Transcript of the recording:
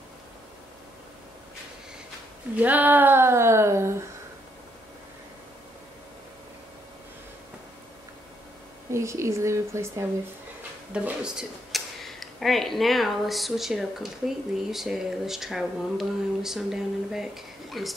Yeah. You can easily replace that with the bows too. All right, now let's switch it up completely. You said let's try one bun with some down in the back.